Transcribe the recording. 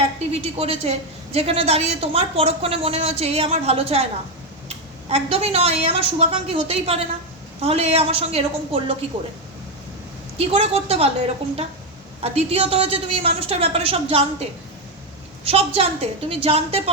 Activity করেছে যেখানে দাঁড়িয়ে তোমার পরক্ষণে মনে হচ্ছে এ আমার ভালো চায় না, একদমই নয়, এ আমার শুভাকাঙ্ক্ষী হতেই পারে না, তাহলে এ আমার সঙ্গে এরকম করলো কি করে, কি করে করতে পারলো এরকমটা? আর দ্বিতীয়ত হচ্ছে তুমি এই মানুষটার ব্যাপারে সব জানতে, সব জানতে, তুমি জানতে।